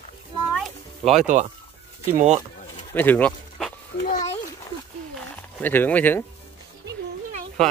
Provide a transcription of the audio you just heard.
100 100ตัว พี่โมไม่ถึงหรอก เลย ไม่ถึงไม่ถึง ไม่ถึงที่ไหน